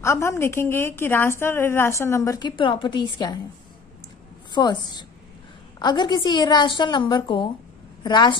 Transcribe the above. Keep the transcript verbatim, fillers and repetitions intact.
अब हम देखेंगे कि रैशनल और इरैशनल नंबर की प्रॉपर्टीज क्या है। फर्स्ट, अगर किसी इरैशनल नंबर को रैशनल